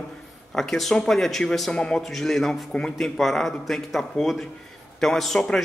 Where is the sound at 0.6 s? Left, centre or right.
Centre.